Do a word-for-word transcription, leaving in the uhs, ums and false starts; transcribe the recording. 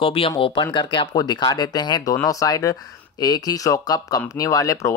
को भी हम ओपन करके आपको दिखा देते हैं। दोनों साइड एक ही shock up company वाले प्रोवाइड।